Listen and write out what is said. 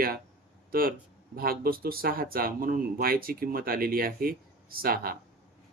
तर भाग बसतो 6चा, म्हणून वायची किंमत आलेली आहे 6.